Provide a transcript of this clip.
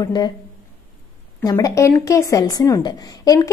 ഉണ്ട്? നമ്മുടെ NK സെൽസിനുണ്ട്. NK.